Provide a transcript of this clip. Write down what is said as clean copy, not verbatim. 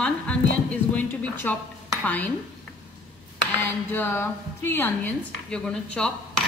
One onion is going to be chopped fine, and 3 onions you're going to chop